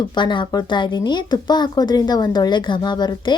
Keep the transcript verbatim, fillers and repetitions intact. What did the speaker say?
ತುಪ್ಪನ ಹಾಕೊಳ್ತಾ ಇದ್ದೀನಿ. ತುಪ್ಪ ಹಾಕೋದ್ರಿಂದ ಒಂದೊಳ್ಳೆ ಘಮ ಬರುತ್ತೆ.